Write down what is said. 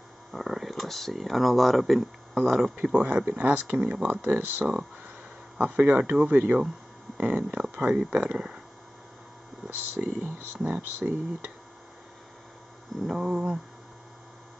Alright, let's see. I know a lot of people have been asking me about this, so I figure I'll do a video and it'll probably be better. Let's see, Snapseed. No.